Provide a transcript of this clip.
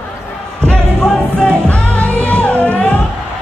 Everybody say, ah, yeah.